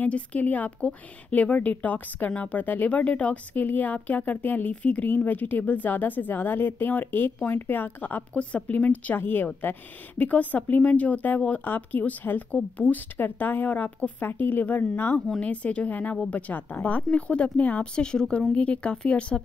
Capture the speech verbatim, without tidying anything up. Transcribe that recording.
जिसके लिए आपको लिवर डिटॉक्स करना पड़ता है। लिवर डिटॉक्स के लिए आप क्या करते हैं, leafy green vegetable ज़्यादा से ज़्यादा लेते हैं और एक पॉइंट पे आपका आपको सप्लीमेंट चाहिए होता है, because supplement जो होता है वो आपकी उस हेल्थ को बूस्ट करता है और आपको फैटी लिवर ना होने से जो है ना वो बचाता है। बात मैं खुद अपने आप से शुरू करूँगी कि काफ़ी अरसा।